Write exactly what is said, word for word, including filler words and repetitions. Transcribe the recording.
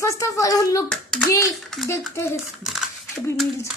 First of all हम लोग ये देखते हैं हैप्पी मील्स।